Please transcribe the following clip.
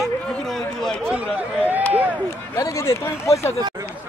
You can only do like two, that's crazy. That nigga did 3 push-ups.